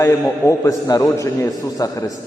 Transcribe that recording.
Опис народження Ісуса Христа.